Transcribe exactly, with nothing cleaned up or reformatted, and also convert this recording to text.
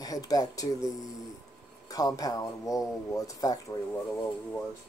Head back to the compound, whoa, was the factory, whatever it was.